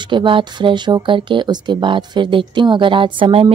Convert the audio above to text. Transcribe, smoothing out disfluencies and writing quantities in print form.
उसके बाद फ्रेश हो करके उसके बाद फिर देखती हूँ अगर आज समय।